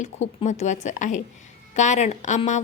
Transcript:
खूप महत्त्वाचं आहे, कारण.